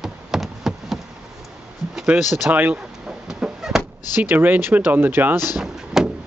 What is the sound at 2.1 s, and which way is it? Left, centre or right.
Speech, centre.